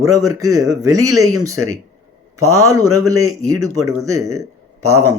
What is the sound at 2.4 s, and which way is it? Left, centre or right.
A man's voice, centre.